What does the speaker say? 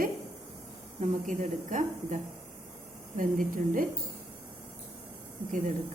നമുക്കിതെടുക്കാം. ഇതാ വെന്തിട്ടുണ്ട്. നമുക്കിതെടുക്കാം.